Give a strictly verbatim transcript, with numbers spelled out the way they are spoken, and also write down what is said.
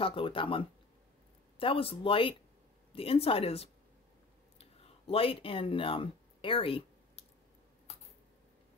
Chocolate with that one. That was light. The inside is light and um, airy.